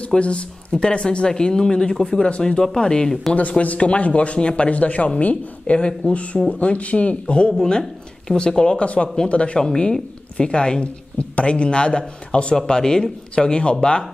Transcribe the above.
Coisas interessantes aqui no menu de configurações do aparelho. Uma das coisas que eu mais gosto em aparelhos da Xiaomi é o recurso anti-roubo, né? Que você coloca a sua conta da Xiaomi, fica impregnada ao seu aparelho. Se alguém roubar,